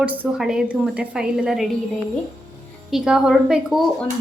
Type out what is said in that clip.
Notes ಹಳೆಯದು ಮತ್ತು ಫೈಲೆಲ್ಲ ready ಇದೆ ಇಲ್ಲಿ. ಈಗ ಹೊರಡಬೇಕು. ಒಂದು.